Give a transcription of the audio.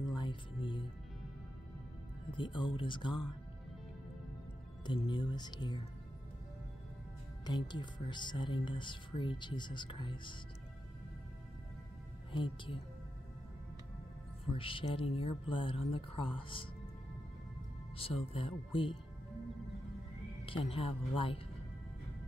Life in you. The old is gone. The new is here. Thank you for setting us free, Jesus Christ. Thank you for shedding your blood on the cross so that we can have life.